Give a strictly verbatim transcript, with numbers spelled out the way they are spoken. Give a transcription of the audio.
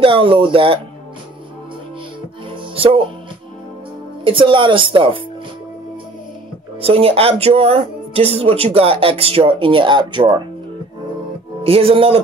Download that. So it's a lot of stuff. So in your app drawer, this is what you got extra in your app drawer. Here's another.